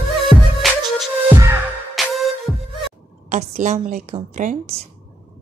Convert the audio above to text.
அஸ்ஸலாமு அலைக்கும் ஃப்ரெண்ட்ஸ்.